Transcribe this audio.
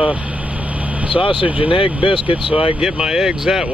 Sausage and egg biscuits, so I get my eggs that